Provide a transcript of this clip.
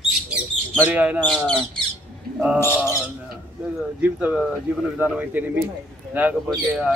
మరి ఆయన జీవన విధానం అయితేనేమి, లేకపోతే.